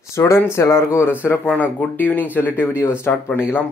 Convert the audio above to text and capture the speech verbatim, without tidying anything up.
Students எல்லாருக்கும் ஒரு சிறப்பான குட் ஈவினிங் சொல்லிட்டு வீடியோ ஸ்டார்ட் பண்ணிக்கலாம்.